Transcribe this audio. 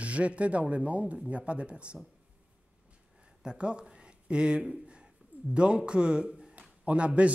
Jeté dans le monde, il n'y a pas de personne. D'accord? Et donc, on a besoin.